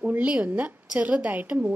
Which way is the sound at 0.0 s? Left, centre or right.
Centre.